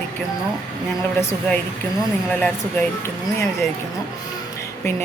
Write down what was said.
ഞങ്ങളിവിടെ സുഖമായിരിക്കുന്നു. നിങ്ങളെല്ലാവരും സുഖമായിരിക്കുന്നു എന്ന് ഞാൻ വിചാരിക്കുന്നു. പിന്നെ.